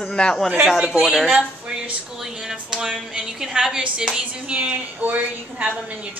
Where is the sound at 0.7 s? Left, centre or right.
Centre; by 5.7 s right.